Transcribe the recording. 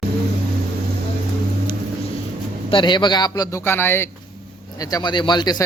तर हे बघा, आपलं दुकान आहे. याच्यामध्ये मल्टी.